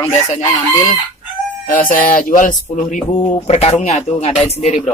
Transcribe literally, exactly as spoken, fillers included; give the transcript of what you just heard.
Biasanya ngambil eh, saya jual sepuluh ribu per karungnya, tuh ngadain sendiri bro.